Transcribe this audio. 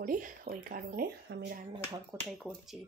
করি, ওই কারণে আমি রান্নাঘর কোথায় করছি।